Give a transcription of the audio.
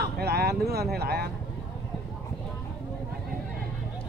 Hay lại anh, đứng lên hay lại anh.